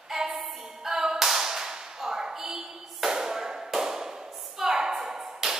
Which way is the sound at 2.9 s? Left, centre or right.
Centre.